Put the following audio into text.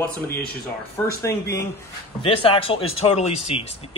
What some of the issues are. First thing being, this axle is totally seized.